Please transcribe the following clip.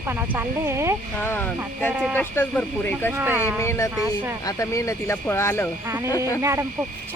पण चालले. हा, त्यांचे कष्टच भरपूर आहे, कष्ट आहे, मेहनत आहे. आता मेहनतीला फळ आलं. आणि मॅडम खूप.